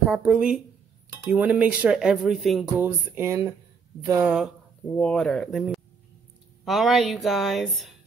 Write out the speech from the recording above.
properly. You want to make sure everything goes in the water. All right, you guys.